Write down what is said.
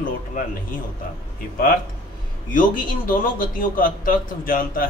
लौटना नहीं होता। हे पार्थ, योगी इन दोनों गतियों का तत्व जानता।